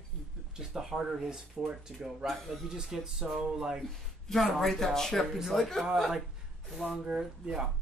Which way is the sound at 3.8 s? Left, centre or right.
Centre.